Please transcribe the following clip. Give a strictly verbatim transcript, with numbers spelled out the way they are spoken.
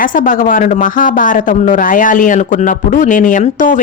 వ్యాస భగవానుడు మహాభారతంను రాయాలి అనుకున్నప్పుడు నేను ఎంతో.